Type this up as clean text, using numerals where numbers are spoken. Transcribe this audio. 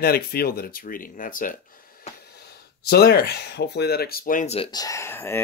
Magnetic field that it's reading. That's it. So there, hopefully that explains it.